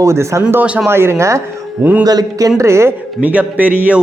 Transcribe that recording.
போகுது. சந்தோஷமா இருங்க. உங்களுக்கென்று மிகப்பெரிய.